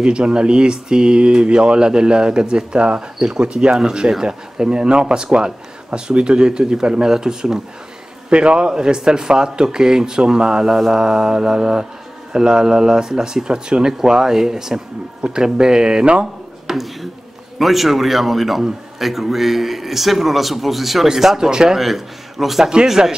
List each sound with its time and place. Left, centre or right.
0.0 s speech: right
16.6 s speech: centre
21.7 s speech: centre